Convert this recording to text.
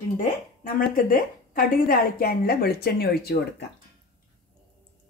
ഉണ്ട്. നമ്മൾക്കിത് കടുക് താളിക്കാനുള്ള വെളിച്ചെണ്ണ ഒഴിച്ചു കൊടുക്കാം.